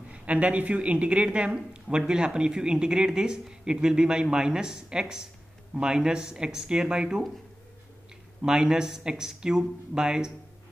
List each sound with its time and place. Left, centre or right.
0.1 s speech: right
8.4 s speech: centre